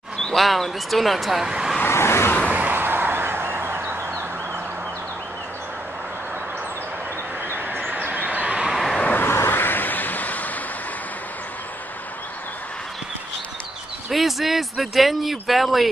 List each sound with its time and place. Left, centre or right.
0.4 s speech: centre
1.4 s speech: centre
1.9 s vehicle: left
2.4 s a sound: right
2.7 s a sound: right
7.9 s vehicle: right
8.6 s vehicle: centre
9.2 s a sound: left
14.1 s speech: centre